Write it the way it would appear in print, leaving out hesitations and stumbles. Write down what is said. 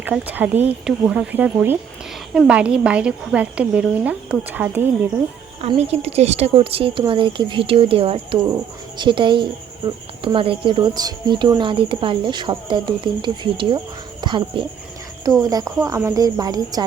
বিকাল ছাদেই একটু ঘোরাফেরা করি। আমি বাড়ির বাইরে খুব একটা বেরোই না, তো ছাদেই বেরোই। আমি কিন্তু চেষ্টা করছি তোমাদেরকে ভিডিও দেওয়ার, তো সেটাই তোমাদেরকে রোজ ভিডিও না দিতে পারলে সপ্তাহে 2-3টে ভিডিও থাকবে। তো দেখো আমাদের বাড়ির।